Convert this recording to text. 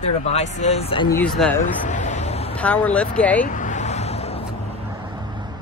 Their devices and use those. Power lift gate.